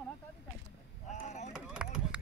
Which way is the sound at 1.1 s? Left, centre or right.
Left.